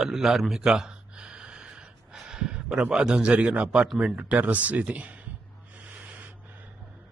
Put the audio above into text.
లార్మిక ప్రమాదం జరిగిన apartment terrace ఇది.